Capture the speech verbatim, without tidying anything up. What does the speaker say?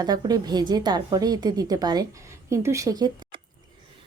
আলাদা করে ভেজে তারপরে এতে দিতে পারেন, কিন্তু সেক্ষেত্রে।